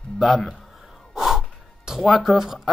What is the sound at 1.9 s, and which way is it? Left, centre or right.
Speech, centre.